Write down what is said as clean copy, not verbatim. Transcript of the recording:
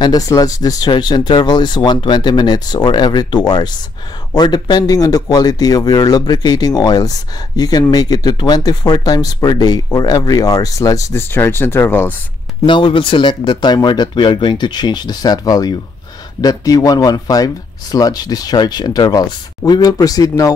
And the sludge discharge interval is 120 minutes or every 2 hours. Or depending on the quality of your lubricating oils, you can make it to 24 times per day or every hour sludge discharge intervals. Now we will select the timer that we are going to change the set value, the T115 sludge discharge intervals. We will proceed now.